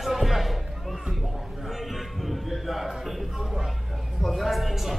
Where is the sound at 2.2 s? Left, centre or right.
Centre.